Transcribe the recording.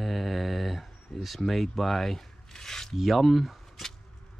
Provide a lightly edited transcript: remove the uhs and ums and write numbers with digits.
Is made by Jan.